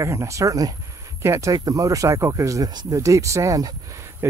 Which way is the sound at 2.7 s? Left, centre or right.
Right.